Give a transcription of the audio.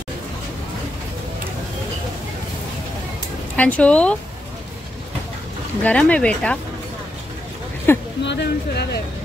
अंशु गरम है बेटा।